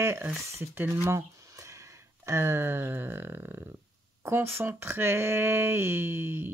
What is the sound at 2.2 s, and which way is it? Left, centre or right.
Speech, right.